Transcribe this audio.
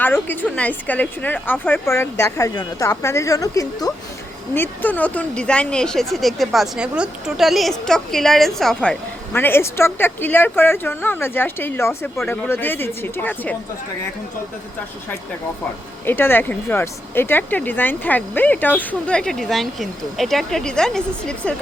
আরও কিছু নাইস কালেকশনের অফার প্রোডাক্ট দেখার জন্য। তো আপনাদের জন্য কিন্তু নিত্য নতুন ডিজাইন নিয়ে এসেছি, দেখতে পাচ্ছেন। এগুলো totally stock clearance offer, মানে স্টকটা ক্লিয়ার করার জন্য আমরা জাস্ট এই লসের প্রোডাক্টগুলো দিয়ে দিচ্ছি, ঠিক আছে? 550 টাকা, এখন চলতেছে 460 টাকা অফার। এটা দেখেন ভিউয়ার্স, এটা একটা ডিজাইন থাকবে, এটাও সুন্দর একটা ডিজাইন কিন্তু। এটা একটা ডিজাইন, এসে স্লিপসের।